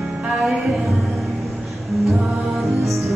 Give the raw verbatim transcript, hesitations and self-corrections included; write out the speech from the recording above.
I am mother's.